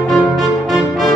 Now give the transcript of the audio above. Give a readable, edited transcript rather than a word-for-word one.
(no speech)